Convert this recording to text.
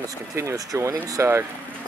It's continuous joining, so